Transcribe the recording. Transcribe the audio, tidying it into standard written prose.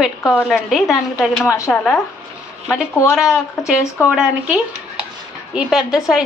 పెట్టుకోవాలండి, దానికి తగిన మసాలా. మళ్ళీ కూర చేసుకోవడానికి ఈ పెద్ద సైజు.